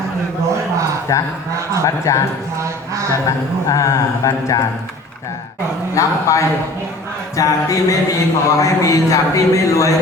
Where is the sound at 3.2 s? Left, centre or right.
Left.